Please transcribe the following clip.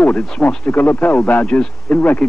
Awarded swastika lapel badges in recognition.